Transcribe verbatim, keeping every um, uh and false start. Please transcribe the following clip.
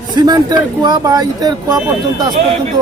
সিমেন্টের কুয়া বা ইটের কুয়া পর্যন্ত আজ পর্যন্ত।